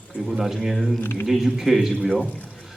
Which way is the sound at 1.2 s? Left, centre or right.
Centre.